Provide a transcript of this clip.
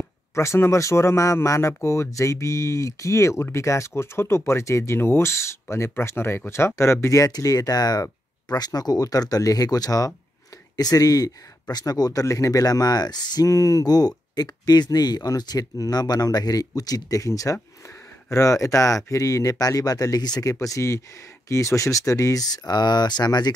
प्रश्न नम्बर 16मा मानवको जैविकीय उद्विकासको छोटो परिचय दिनुहोस् भन्ने प्रश्न रहेको छ। तर विद्यार्थीले यता प्रश्नको उत्तर त लेखेको छ। यसरी प्रश्नको उत्तर लेख्ने बेलामा सिङ्गो एक पेज नै अनुच्छेद नबनाउँदाखेरि उचित देखिन्छ। र यता फेरि नेपालीबाट लेखिसकेपछि कि सोसियल स्टडिज, सामाजिक।